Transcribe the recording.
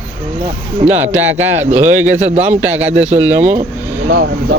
না, টাকা হয়ে গেছে দাম, টাকা দিয়ে চলে যাবো।